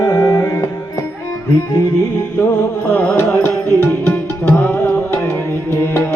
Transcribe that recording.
દીકરી તો પારકી.